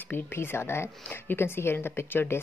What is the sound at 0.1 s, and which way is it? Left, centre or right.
Speech, left.